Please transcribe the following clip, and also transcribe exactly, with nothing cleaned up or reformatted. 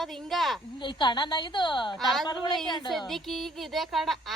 ಅದ್ ಹಿಂಗ. ಈ ಕಣನ ಇದು. ಆದ್ರೂ ಈ ಸದ್ಯಕ್ಕೆ ಈಗ ಇದೇ ಕಣ.